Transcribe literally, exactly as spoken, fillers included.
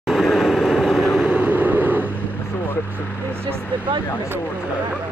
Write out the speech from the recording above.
It's just the bike.